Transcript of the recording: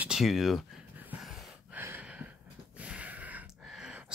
To.